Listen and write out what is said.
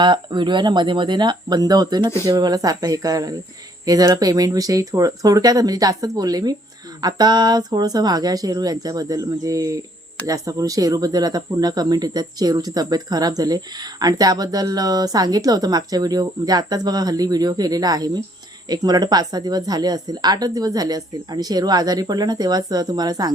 Video आहे ना मध्ये मध्ये ना बंद होतोय ना, त्याच्यामुळे मला सारखं हे करायला लागेल. हे जरा पेमेंटविषयी थोडक्यात, म्हणजे जास्तच बोलले मी. आता थोडंसं भाग्या शेरू यांच्याबद्दल, म्हणजे जास्त करून शेरूबद्दल आता पुन्हा कमेंट येतात, शेरूची तब्येत खराब झाली आणि त्याबद्दल सांगितलं होतं मागच्या व्हिडिओ, म्हणजे आत्ताच बघा हल्ली व्हिडिओ केलेला आहे मी एक, मला वाटतं 5-6 दिवस झाले असतील, 8च दिवस झाले असतील. आणि शेरू आजारी पडला ना तेव्हाच तुम्हाला सांगितलं.